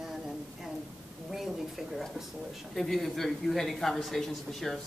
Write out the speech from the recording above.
And really figure out a solution. Have you had any conversations with the sheriff's?